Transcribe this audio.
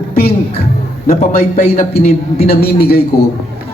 Pink na pamaypay na pinamimigay ko.